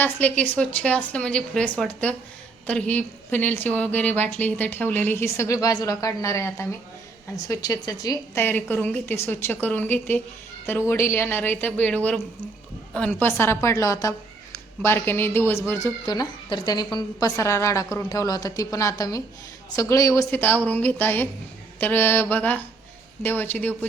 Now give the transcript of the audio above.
असले की स्वच्छ असलं म्हणजे फ्रेश वाटतं. तर ही फिनेलची वगैरे बाटली इथं ठेवलेली, ही सगळी बाजूला काढणार आहे आता मी आणि स्वच्छतेची तयारी करून घेते, स्वच्छ करून घेते. तर वडील येणार आहे, तर बेडवर आणि पसारा पडला होता. बारक्याने दिवसभर झोपतो ना, तर त्याने पण पसारा राडा करून ठेवला होता. ती पण आता मी सगळं व्यवस्थित आवरून घेत आहे. तर बघा, देवाची देवपूजा.